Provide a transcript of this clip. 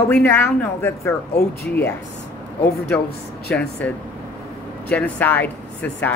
But we now know that they're OGS, Overdose Genocide Society.